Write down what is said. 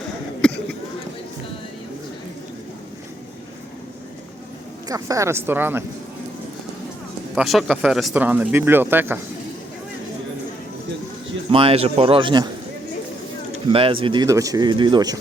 Кафе, ресторани. Та що кафе, ресторани? Бібліотека. Майже порожня. Без відвідувачів і відвідувачок.